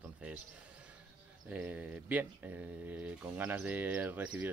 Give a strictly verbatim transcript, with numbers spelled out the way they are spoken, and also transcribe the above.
Entonces, eh, bien, eh, con ganas de recibir.